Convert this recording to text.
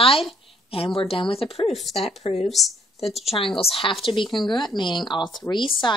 And we're done with the proof. That proves that the triangles have to be congruent, meaning all three sides.